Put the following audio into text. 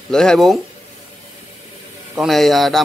Lưỡi 24. Con này đam.